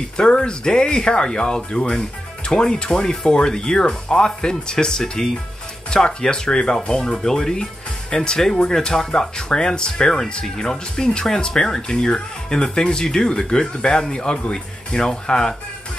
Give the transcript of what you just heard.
Thursday. How y'all doing? 2024, the year of authenticity. Talked yesterday about vulnerability, and today we're going to talk about transparency. You know, just being transparent in the things you do, the good, the bad, and the ugly. You know,